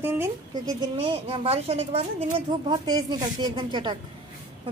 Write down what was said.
3 दिन, क्योंकि दिन में बारिश होने के बाद ना दिन में धूप बहुत तेज़ निकलती है एकदम चटक।